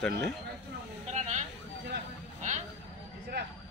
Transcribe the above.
అండి.